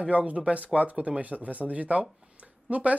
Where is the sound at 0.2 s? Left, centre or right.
Right.